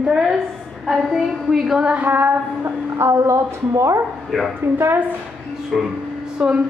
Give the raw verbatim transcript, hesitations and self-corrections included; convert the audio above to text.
Printers. I think we're gonna have a lot more Yeah. printers Soon. Soon.